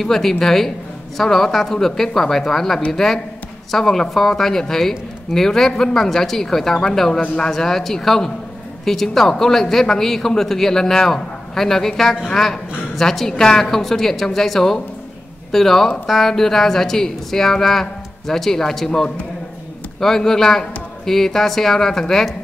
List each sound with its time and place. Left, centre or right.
0.0 s a woman's voice: centre